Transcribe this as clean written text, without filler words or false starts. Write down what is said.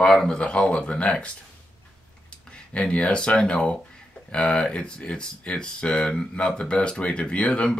Bottom of the hull of the next. And yes, I know it's not the best way to view them,